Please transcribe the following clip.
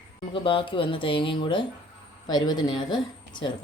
നമുക്ക് ബാക്കി വന്ന തേങ്ങയും കൂടെ പരുവത്തിനകത്ത് ചേർക്കാം.